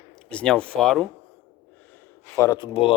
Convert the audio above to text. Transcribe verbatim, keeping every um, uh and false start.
Зняв фару. Фара тут була.